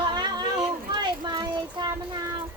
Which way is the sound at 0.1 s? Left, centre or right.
Right.